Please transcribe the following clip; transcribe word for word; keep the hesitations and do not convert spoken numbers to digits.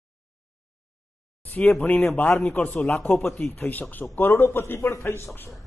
CA ભણીને બહાર નીકળશો, લાખોપતિ થઈ શકશો, કરોડોપતિ પણ થઈ શકશો.